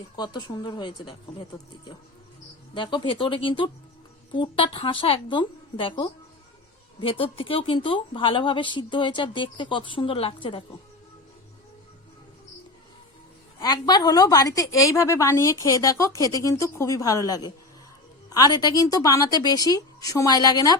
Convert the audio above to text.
কত সুন্দর হয়েছে দেখো ভেতর থেকে। দেখো ভেতরে কিন্তু পুরটা ঠাসা একদম, দেখো ভেতর থেকেও কিন্তু ভালোভাবে সিদ্ধ হয়েছে আর দেখতে কত সুন্দর লাগছে দেখো। একবার হলেও বাড়িতে এইভাবে বানিয়ে খেয়ে দেখো, খেতে কিন্তু খুবই ভালো লাগে। আর এটা কিন্তু বানাতে বেশি সময় লাগে না।